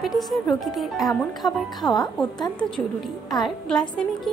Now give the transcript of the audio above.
ডায়াবেটিসের রোগীদের এমন খাবার খাওয়া অত্যন্ত জরুরি। আর গ্লাইসেমিক।